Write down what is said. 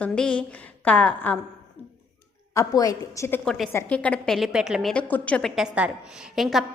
అప్పు అయితే చితక కొట్టేసరికి ఇక్కడ పెళ్లిపేటల మీద కూర్చోపెట్టేస్తారు. ఇంకా.